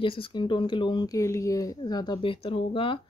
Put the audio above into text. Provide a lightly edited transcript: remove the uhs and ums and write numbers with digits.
जैसे skin tone के लोगों के लिए ज़्यादा बेहतर होगा।